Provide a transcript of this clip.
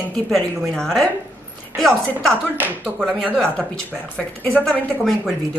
Per illuminare, e ho settato il tutto con la mia adorata Peach Perfect, esattamente come in quel video.